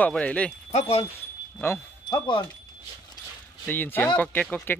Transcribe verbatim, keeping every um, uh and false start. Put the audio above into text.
บ่ได้เลย พับก่อน เอา พับก่อน ได้ยินเสียงก๊อกแก๊กก๊อกแก๊ก